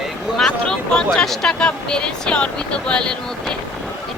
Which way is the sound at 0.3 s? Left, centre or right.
Centre.